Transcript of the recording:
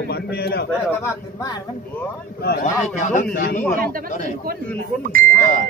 แต่ว่าขึ้นมามัน แต่มันตื่นคน ตื่นคน